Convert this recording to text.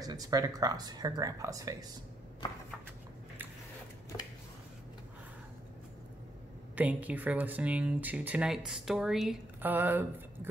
It spread across her grandpa's face. Thank you for listening to tonight's story of